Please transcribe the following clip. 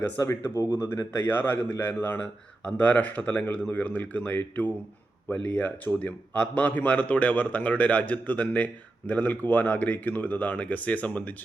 Gaza വിട്ടു പോകുന്നതിന് തയ്യാറാകുന്നില്ല എന്നതാണ് അന്താരാഷ്ട്ര തലങ്ങളിൽ നിന്ന് ഉയർന്നു നിൽക്കുന്ന ഏറ്റവും വലിയ ചോദ്യം. ആത്മാഭിമാനത്തോടെ അവർ തങ്ങളുടെ രാജ്യത്ത് തന്നെ നിലനിൽക്കുവാൻ ആഗ്രഹിക്കുന്നു എന്നതാണ് ഗസയെ സംബന്ധിച്ച്.